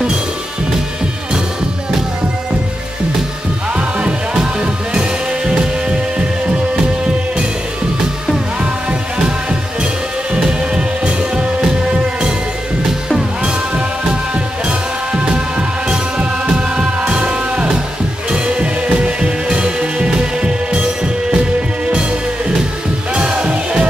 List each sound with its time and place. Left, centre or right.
3.7 s music: right
9.2 s music: centre
13.4 s music: right
23.1 s music: right